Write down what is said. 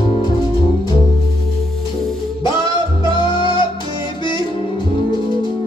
Bye bye, baby.